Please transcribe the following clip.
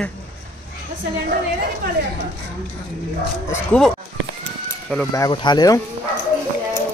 Cylinder ले रहे। इसको चलो बैग उठा ले रहा हूँ।